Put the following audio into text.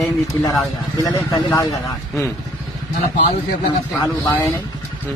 అయింది, పిల్ల రాదు కదా, పిల్లలేని తల్లి రాదు కదా. పాలు బాగా అయినాయి.